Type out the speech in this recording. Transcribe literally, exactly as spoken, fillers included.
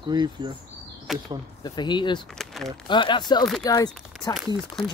Agree with you with this one. The fajitas. Yeah. Alright, that settles it, guys. Takis Crunchy.